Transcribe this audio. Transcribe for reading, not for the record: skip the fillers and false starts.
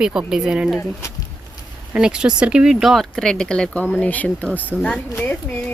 Peacock design అండి ఇది. And next వచ్చేసరికి ఇవి dark red colour కాంబినేషన్తో వస్తుంది.